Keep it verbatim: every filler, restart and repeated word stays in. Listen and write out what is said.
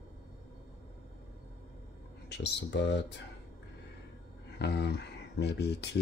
Just about um, maybe